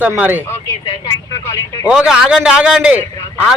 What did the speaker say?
మరి. Okay sir, thanks for calling to. Okay, ఆగండి ఆగండి.